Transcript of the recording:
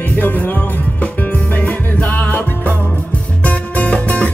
Help it on, man, as I recall.